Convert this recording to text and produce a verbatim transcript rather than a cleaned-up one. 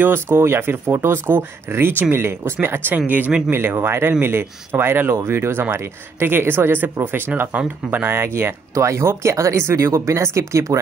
को या फिर फोटोज़ को रीच मिले, उसमें अच्छा एंगेजमेंट मिले, वायरल मिले, वायरल हो वीडियोज़ हमारी, ठीक है। इस वजह से प्रोफेशनल अकाउंट बनाया गया है। तो I hope कि अगर इस वीडियो को बिना स्किप किए पूरा।